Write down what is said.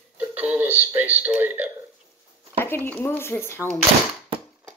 The coolest space toy ever. I could move his helmet.